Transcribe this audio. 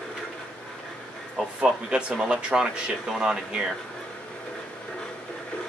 Oh fuck, we got some electronic shit going on in here.